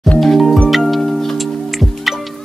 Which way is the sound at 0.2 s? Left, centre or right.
Centre.